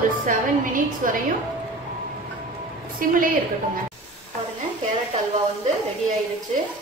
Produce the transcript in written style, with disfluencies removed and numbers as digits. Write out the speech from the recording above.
ஒரு 7 மினிட்ஸ் வரையும் சிம்லேயே இருக்கட்டுங்க. பாருங்க, கேரட் அல்வா வந்து ரெடி ஆயிடுச்சு.